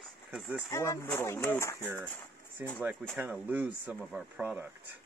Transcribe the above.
Because this one little loop here seems like we kind of lose some of our product.